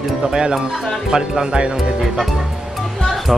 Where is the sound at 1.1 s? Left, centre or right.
Right.